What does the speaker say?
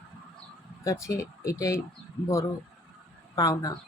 কাছে এটাই বড় পাওনা।